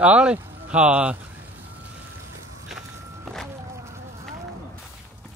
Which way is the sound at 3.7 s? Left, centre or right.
Right.